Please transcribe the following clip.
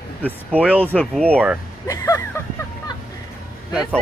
The spoils of war. That's a